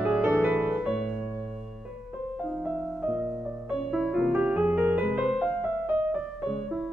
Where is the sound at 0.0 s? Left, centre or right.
Centre.